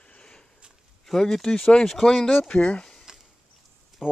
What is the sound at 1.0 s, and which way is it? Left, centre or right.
Speech, centre.